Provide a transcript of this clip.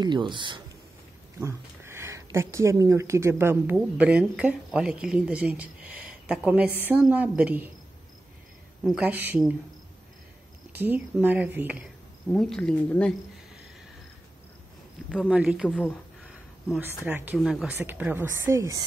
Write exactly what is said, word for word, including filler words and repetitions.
Maravilhoso. Ó. Daqui a minha orquídea bambu branca. Olha que linda, gente. Tá começando a abrir um cachinho. Que maravilha. Muito lindo, né? Vamos ali que eu vou mostrar aqui um negócio aqui pra vocês.